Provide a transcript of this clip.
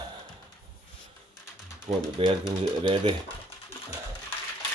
Want the Bergens ready.